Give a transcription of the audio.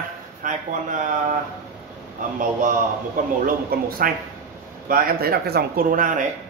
Hai con một con màu nâu, một con màu xanh. Và em thấy là cái dòng Corona này.